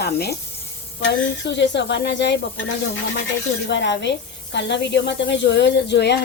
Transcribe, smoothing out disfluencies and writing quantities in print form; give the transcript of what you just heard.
કામે. પણ શું છે, સવારના જાય, બપોરના જમવા માટે થોડી વાર આવે. કાલના વિડીયોમાં તમે જોયા.